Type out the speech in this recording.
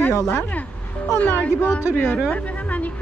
Oturuyorlar. Tabii. Onlar gibi oturuyorum. Tabii hemen.